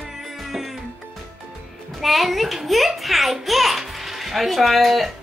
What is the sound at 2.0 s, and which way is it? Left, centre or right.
A child's voice, centre.